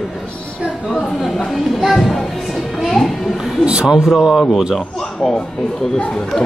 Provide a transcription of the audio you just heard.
です。サンフラワー号じゃん。あ、本当ですね。